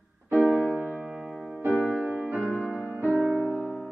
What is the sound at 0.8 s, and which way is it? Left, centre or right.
Music, centre.